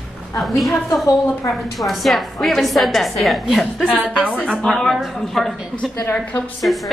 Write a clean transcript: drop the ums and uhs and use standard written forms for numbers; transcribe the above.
We have the whole apartment to ourselves. Yeah, we haven't said that yet. Yes, this is our apartment. Our apartment that our couch surfer.